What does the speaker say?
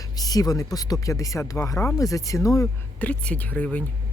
Всі вони по 152 грами за ціною 30 гривень.